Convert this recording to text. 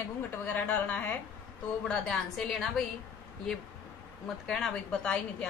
घूंघट वगैरह डालना है तो वो बड़ा ध्यान से लेना भाई, ये मत कहना भाई बताई नहीं थी।